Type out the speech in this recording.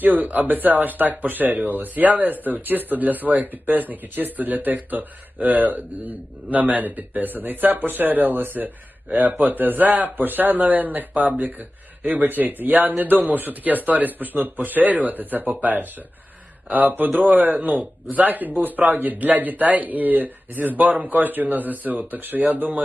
Хотів, аби це аж так поширювалося. Я виставив чисто для своїх підписників, чисто для тих, хто на мене підписаний. Це поширювалося по ТЗ, по ще новинних пабліках. Вибачайте, я не думав, що таке сторіс почнуть поширювати, це по-перше. А по-друге, ну, захід був справді для дітей і зі збором коштів на ЗСУ. Так що я думаю.